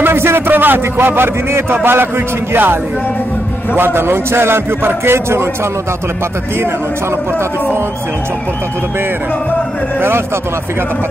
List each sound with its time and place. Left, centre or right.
0.0 s a man's voice: right
9.9 s a man's voice: right